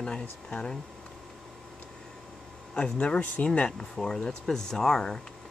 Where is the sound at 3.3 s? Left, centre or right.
Left.